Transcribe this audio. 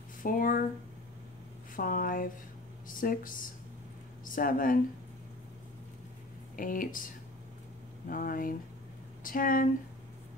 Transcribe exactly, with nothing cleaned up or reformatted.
Four, five, six, seven, eight, nine, ten.